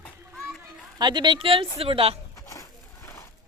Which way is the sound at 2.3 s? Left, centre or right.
Left.